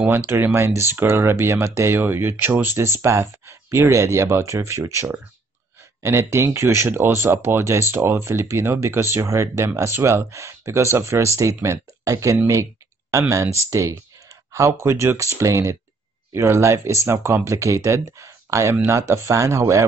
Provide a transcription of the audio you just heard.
Want to remind this girl, Rabiya Mateo, you chose this path. Be ready about your future. And I think you should also apologize to all Filipino because you hurt them as well because of your statement, "I can make a man stay." How could you explain it? Your life is now complicated. I am not a fan, however.